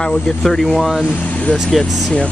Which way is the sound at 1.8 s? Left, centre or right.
Centre.